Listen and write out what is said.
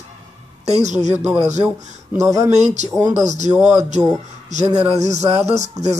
Tem surgido no Brasil novamente ondas de ódio generalizadas.